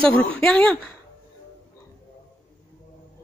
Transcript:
Astagfirullah. Yang.